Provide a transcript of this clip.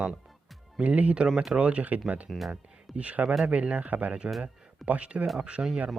Milli Hidrometeorologiya Xidmətindən İlk Xəbərə verilən xəbərə görə Bakıda və Abşeron yarımadasında.